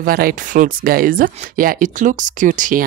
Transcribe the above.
Favorite fruits, guys. Yeah, it looks cute here.